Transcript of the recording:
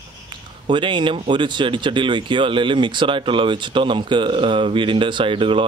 ഒരേ ഇനം ഒരു ചെടിച്ചട്ടിയിൽ വെക്കുകയോ അല്ലെങ്കിൽ മിക്സഡായിട്ടുള്ള വെച്ചിട്ടോ നമുക്ക് വീടിന്റെ സൈഡുകളോ.